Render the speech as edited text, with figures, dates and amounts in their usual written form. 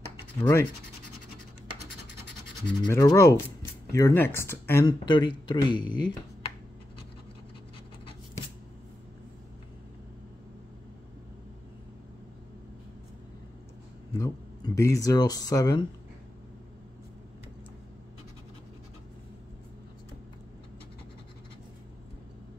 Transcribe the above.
All right. Middle row. You're next. N33. Nope. B07.